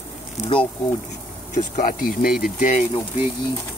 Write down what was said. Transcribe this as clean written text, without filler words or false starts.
Local, just got these made today, no biggie.